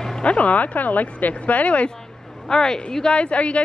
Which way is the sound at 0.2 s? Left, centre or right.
Left.